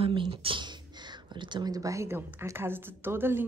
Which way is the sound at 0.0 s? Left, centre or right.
Centre.